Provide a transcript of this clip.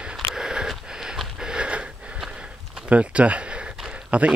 But I think